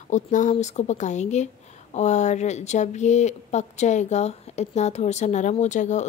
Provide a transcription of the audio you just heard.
उतना हम इसको पकाएंगे। और जब ये पक जाएगा, इतना थोड़ा सा नरम हो जाएगा,